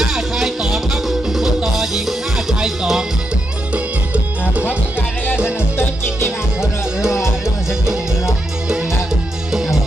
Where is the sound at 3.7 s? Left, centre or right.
Right.